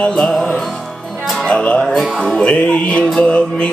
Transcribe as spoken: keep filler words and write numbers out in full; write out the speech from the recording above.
I like. I like the way you love me.